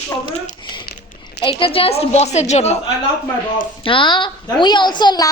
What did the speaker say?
এটা জাস্ট বসের জন্য। I love my boss. হ্যাঁ, we also.